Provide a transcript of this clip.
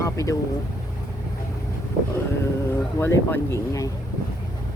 ไปดู วอลเลย์บอลหญิงไง